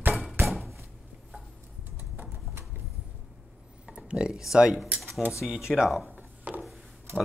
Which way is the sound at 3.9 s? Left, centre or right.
Right.